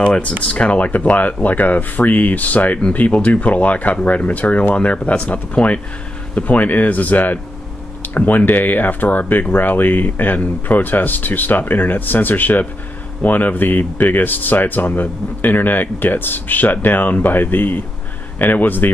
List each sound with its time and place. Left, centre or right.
0.0 s speech: centre